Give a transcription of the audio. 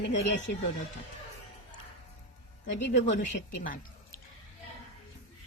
घरी अशीच बनवतात. कधी बी बनवू शकते माणूस.